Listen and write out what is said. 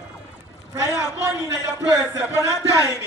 If you have money in your purse, upon a time.